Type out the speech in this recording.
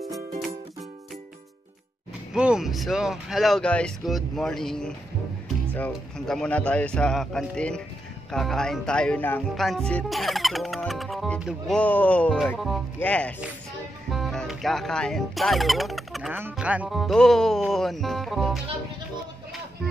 Boom! So, hello guys, good morning. So, punta muna tayo sa kantin. Kakain tayo ng pancit canton in the world. Yes! At kakain tayo ng kanton.